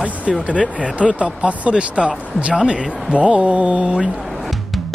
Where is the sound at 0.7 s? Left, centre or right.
Right.